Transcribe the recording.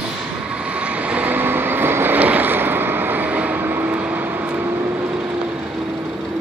(no speech)